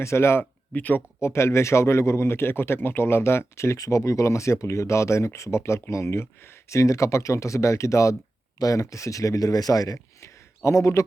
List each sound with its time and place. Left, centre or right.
0.0 s speech: left
0.7 s speech: left
1.2 s a man's voice: left
9.7 s a man's voice: left
10.2 s a sound: left